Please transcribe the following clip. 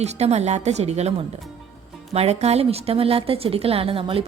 ഇഷ്ടമല്ലാത്ത ചെടികളുമുണ്ട്. മഴക്കാലം ഇഷ്ടമല്ലാത്ത ചെടികളാണ് നമ്മൾ.